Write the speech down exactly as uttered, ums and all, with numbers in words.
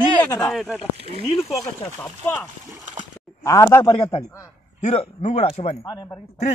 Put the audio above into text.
నీళ్ళు ఫోకస్ చేస్తా. అబ్బా ఆడదాకా పరిగెత్తాలి హీరో. నువ్వు కూడా శుభాని. త్రీ.